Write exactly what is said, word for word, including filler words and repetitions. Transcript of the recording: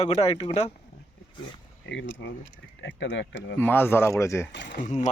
গোটা একটু গোটা। এগুলো ধরো, একটা দাও, একটা দাও। মাছ ধরা পড়েছে।